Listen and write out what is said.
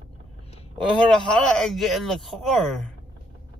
Wait, hold on. How did I get in the car?